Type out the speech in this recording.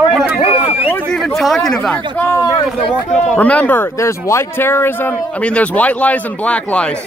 What was he even talking about? Remember, there's white terrorism. I mean, there's white lies and black lies.